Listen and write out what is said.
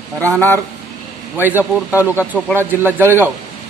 राहणार वैजापूर, तालुका चोपडा, जिल्हा जळगाव.